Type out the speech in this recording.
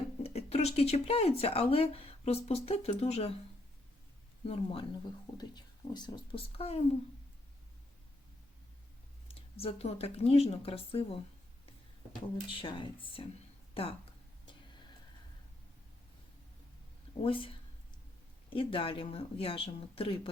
Трошки чіпляються, але розпустити дуже нормально виходить. Ось розпускаємо. Зато так ніжно, красиво виходить. Так. Ось і далі ми в'яжемо 3.